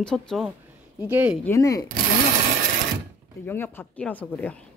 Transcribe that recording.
멈췄죠. 이게 얘네 영역 밖이라서 그래요.